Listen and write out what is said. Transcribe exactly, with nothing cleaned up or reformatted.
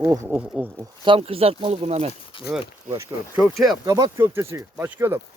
Oh oh oh oh. Tam kızartmalık bu Mehmet. Evet başkanım. Köfte yap. Kabak köftesi. Başkanım.